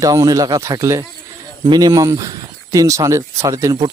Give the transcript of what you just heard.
Down এলাকা থাকলে minimum 3 3.5 foot.